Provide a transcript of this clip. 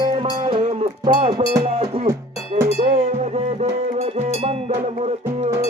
माळ मुक्ता फळाची. जय देव जय देव जय मंगल मूर्ती.